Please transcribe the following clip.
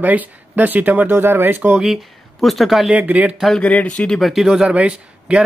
10 सितंबर 2022 को होगी। पुस्तकालय grade third grade सीधी भर्ती 2022 11।